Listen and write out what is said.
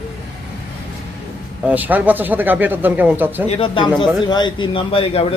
ষাঁড় বাচ্চার সাথে গাভী, এটার দাম কেমন চাচ্ছেন? এটার দাম চাচ্ছি ভাই 3 নাম্বার এই গাভীটার।